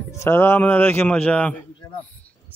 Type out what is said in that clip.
Selamun aleyküm hocam.